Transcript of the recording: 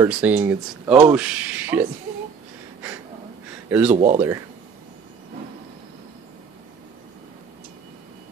Start singing, it's oh shit. Yeah, there's a wall there.